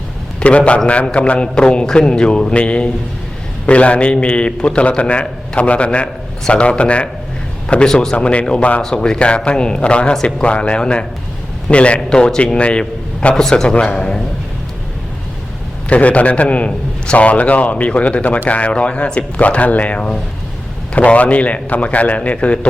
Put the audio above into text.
ที่วัดปากน้ำกำลังปรุงขึ้นอยู่นี้ เวลานี้มีพุทธรัตนะธรรมรัตนะสังฆรัตนะ พระภิกษุสามเณรอุบาสกอุบาสิกาตั้ง150กว่าแล้วนะ นี่แหละตัวจริงในพระพุทธศาสนา ก็คือตอนนั้นท่านสอนแล้วก็มีคนก็ถึงธรรมกาย150กว่าท่านแล้ว ถ้าบอกว่านี่แหละธรรมกายแหละเนี่ยคือ